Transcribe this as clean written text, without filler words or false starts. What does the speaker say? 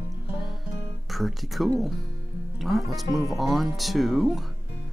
Pretty cool. All right, let's move on to